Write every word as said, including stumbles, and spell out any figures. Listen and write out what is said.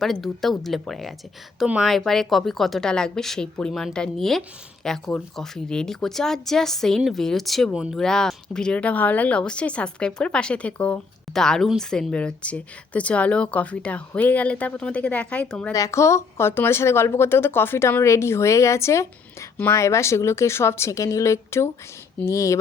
এবারে দুধটা উতলে পড়ে গেছে। তো মা এবারে কফি কতটা লাগবে সেই পরিমাণটা নিয়ে এখন কফি রেডি করছে। আর যা সেন্ট বেরোচ্ছে বন্ধুরা, ভিডিওটা ভালো লাগলে অবশ্যই সাবস্ক্রাইব করে পাশে থেকো। দারুণ সেন্ট বেরোচ্ছে। তো চলো কফিটা হয়ে গেলে তারপর তোমাদেরকে দেখাই। তোমরা দেখো, তোমাদের সাথে গল্প করতে করতে কফিটা আমার রেডি হয়ে গেছে। মা এবার সেগুলোকে সব ছেঁকে নিল একটু নিয়ে। এবার।